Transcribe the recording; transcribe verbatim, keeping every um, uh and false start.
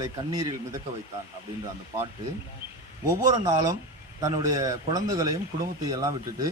கண்ணீரில் மிதக்க வைத்தான் அப்படின்ற அந்த பாட்டு. ஒவ்வொரு நாளும் தன்னுடைய குழந்தைகளையும் குடும்பத்தையும் எல்லாம் விட்டுட்டு.